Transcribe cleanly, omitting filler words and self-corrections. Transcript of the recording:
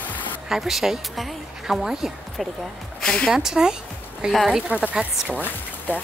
Hi, Rashae. Hi. How are you? Pretty good. Pretty good today? Are you ready for the pet store?